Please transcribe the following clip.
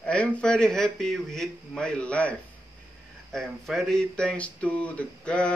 I am very happy with my life. I am very thanks to the God.